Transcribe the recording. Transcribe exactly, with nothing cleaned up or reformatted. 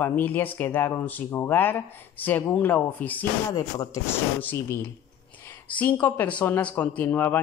Familias quedaron sin hogar, según la Oficina de Protección Civil. Cinco personas continuaban.